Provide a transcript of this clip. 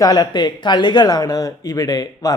കാലത്തെ കളികളാണ് ഇവിടെ.